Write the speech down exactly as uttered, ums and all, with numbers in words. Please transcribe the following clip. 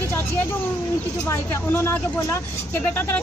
चाची है जो उनकी जो वाइफ है, उन्होंने आके बोला कि बेटा तेरा।